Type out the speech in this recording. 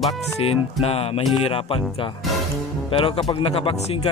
Vaccine na mahihirapan ka. Pero kapag nakabaksin ka